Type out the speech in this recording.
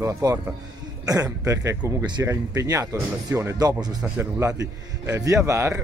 La porta perché comunque si era impegnato nell'azione, dopo sono stati annullati via VAR.